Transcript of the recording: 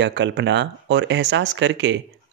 या कल्पना और एहसास करके।